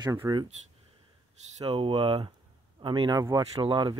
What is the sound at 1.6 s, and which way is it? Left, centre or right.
Speech, centre.